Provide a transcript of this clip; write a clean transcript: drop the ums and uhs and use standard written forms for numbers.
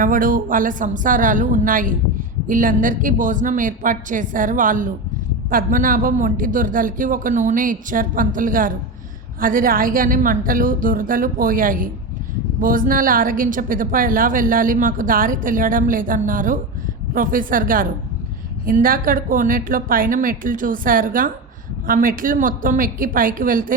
మనవడు వాళ్ళ సంసారాలు ఉన్నాయి. వీళ్ళందరికీ భోజనం ఏర్పాటు చేశారు వాళ్ళు. పద్మనాభం ఒంటి దురదలకి ఒక నూనె ఇచ్చారు పంతులుగారు. అది రాయగానే మంటలు దురదలు పోయాయి. భోజనాలు ఆరగించ పిదప ఎలా వెళ్ళాలి, మాకు దారి తెలియడం లేదన్నారు ప్రొఫెసర్ గారు. ఇందాకడ కోనేట్లో పైన మెట్లు చూశారుగా, ఆ మెట్లు మొత్తం ఎక్కి పైకి వెళ్తే.